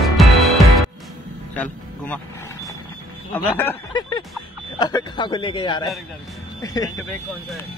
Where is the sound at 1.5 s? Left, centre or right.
Centre.